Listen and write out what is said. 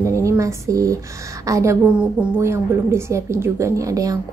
Dan ini masih ada bumbu-bumbu yang belum disiapin juga nih, ada yang